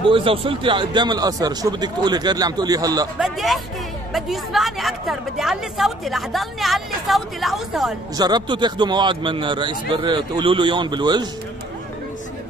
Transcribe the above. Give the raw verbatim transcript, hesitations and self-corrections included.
وإذا وصلتي قدام القصر شو بدك تقولي غير اللي عم تقوليه هلا؟ بدي احكي، بدي يسمعني أكثر، بدي اعلي صوتي، رح ضلني اعلي صوتي لاوصل. جربتوا تاخذوا موعد من الرئيس بري وتقولوا له يوم بالوجه؟